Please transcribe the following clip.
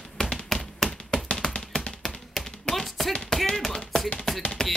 餅つき餅つき。